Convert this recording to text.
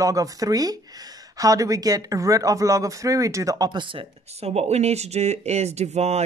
Log of 3. How do we get rid of log of 3? We do the opposite. So what we need to do is divide.